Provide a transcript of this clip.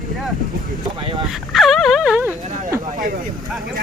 ไปวะ